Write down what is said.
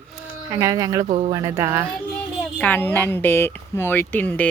അങ്ങനെ ഞങ്ങൾ പോവാണ്. ഇതാ കണ്ണുണ്ട്, മോൾട്ടുണ്ട്.